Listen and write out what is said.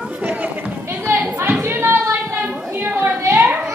Is it I do not like them here or there?